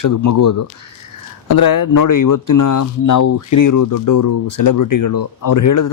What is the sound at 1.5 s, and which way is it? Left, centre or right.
Speech, left.